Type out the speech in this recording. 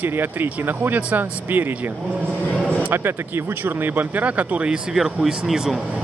Серия 3 находится спереди. Опять-таки вычурные бампера, которые и сверху, и снизу.